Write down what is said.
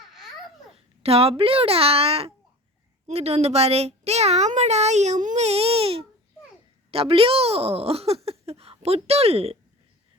டபிள்யூடா. இங்கிட்டு வந்து பாரு. டேய் ஆமாடா, எம்மு டபிள்யூ புட்டுல்.